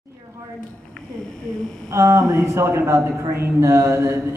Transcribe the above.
Hard to do. He's talking about the crane.